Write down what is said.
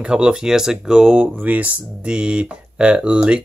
A couple of years ago with the